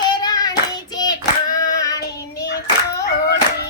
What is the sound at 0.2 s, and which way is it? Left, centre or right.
Hands, centre.